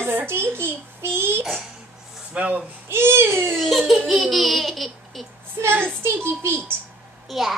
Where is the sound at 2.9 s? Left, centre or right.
Right.